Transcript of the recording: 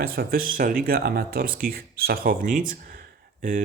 Państwa, Wyższa Liga Amatorskich Szachownic.